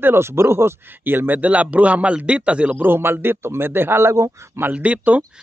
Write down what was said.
De los brujos y el mes de las brujas malditas y los brujos malditos, mes de Jálago maldito.